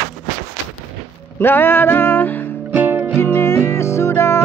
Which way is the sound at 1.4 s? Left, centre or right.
Left.